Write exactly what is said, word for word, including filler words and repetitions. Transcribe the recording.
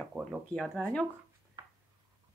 Gyakorló kiadványok.